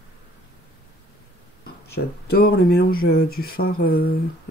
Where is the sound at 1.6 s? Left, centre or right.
Left.